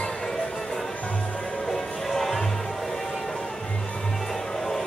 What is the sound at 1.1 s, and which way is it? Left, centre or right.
Music, left.